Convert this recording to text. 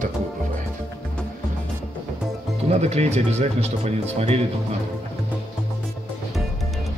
Такое бывает. То надо клеить обязательно, чтобы они смотрели друг на друга.